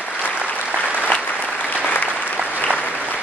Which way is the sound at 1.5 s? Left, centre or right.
Left.